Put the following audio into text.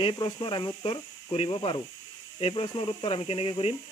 এই প্ৰশ্নৰ আমি উত্তৰ কৰিব পাৰোঁ। এই প্ৰশ্নৰ উত্তৰ আমি কেনেকৈ কৰিম?